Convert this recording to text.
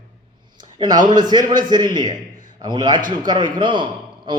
ஏன்னா அவங்களோட செயல்பாடே சரியில்லையே. அவங்களுக்கு ஆட்சியில் உட்கார வைக்கிறோம், அவங்க.